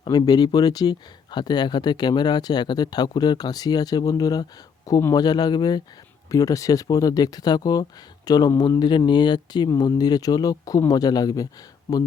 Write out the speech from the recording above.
আমি বেরিয়ে পড়েছি, এক হাতে ক্যামেরা আছে, এক হাতে ঠাকুরের কাশি আছে। বন্ধুরা, খুব মজা লাগবে, ভিডিওটা শেষ পর্যন্ত দেখতে থাকো। চলো মন্দিরে নিয়ে যাচ্ছি, মন্দিরে চলো, খুব মজা লাগবে। বন্ধু।